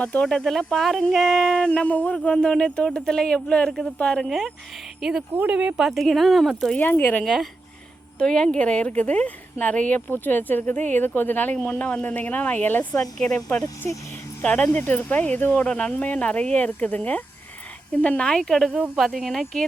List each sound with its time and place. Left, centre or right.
0.0 s speech: centre
2.1 s speech: centre
4.2 s speech: centre
5.5 s speech: centre
5.8 s speech: centre
6.7 s speech: left
8.2 s speech: centre; by 12.9 s left
13.0 s speech: centre
14.4 s speech: centre